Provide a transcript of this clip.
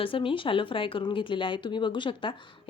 असं मी shallow fry करून घेतलेलं आहे. तुम्ही बघू शकता.